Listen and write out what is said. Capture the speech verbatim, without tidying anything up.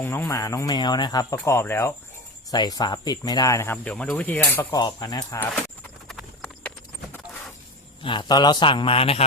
น้องหมาน้องแมวนะครับ ประกอบแล้วใส่ฝาปิดไม่ได้นะครับ เดี๋ยวมาดูวิธีการประกอบกันนะครับ อ่าตอนเราสั่งมานะครับ